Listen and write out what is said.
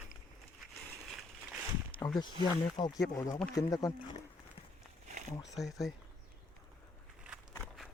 เอาจะเคลียร์ไม่เฝ้าเก็บออกดอกมันกินแต่ก่อน เอาใส่ใส่